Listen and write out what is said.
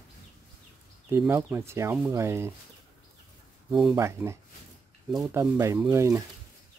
Tim ốc là chéo 10 vuông 7 này, lỗ tâm 70 này.